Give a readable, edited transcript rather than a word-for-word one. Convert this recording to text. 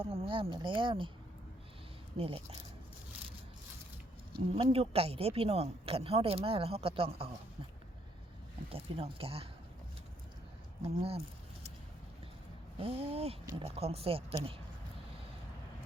งามๆนี่แล้วนี่ นี่แหละ มันอยู่ไกลเด้พี่น้อง คันเฮาได้มาแล้วเฮาก็ต้องเอานะ มันจ้ะพี่น้องจ้า งามๆ เอ้ย นี่แหละของแซ่บตัวนี้